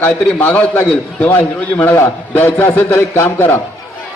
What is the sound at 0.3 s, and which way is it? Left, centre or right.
A man's voice, left.